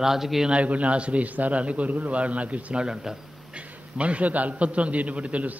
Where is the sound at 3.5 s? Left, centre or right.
Right.